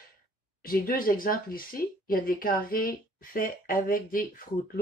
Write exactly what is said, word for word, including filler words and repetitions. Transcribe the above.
J'ai deux exemples ici. Il y a des carrés faits avec des Froot Loops.